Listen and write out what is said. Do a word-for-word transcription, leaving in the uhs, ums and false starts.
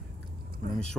Let me.